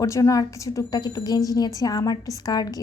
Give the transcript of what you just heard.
ওর জন্য আর কিছু টুকটাক একটু গেঞ্জি নিয়েছি, আমার একটু স্কার্ট।